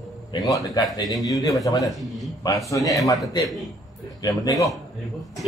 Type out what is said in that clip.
Tengok dekat trading view dia macam mana. Maksudnya MA tertib. Itu yang penting tengok.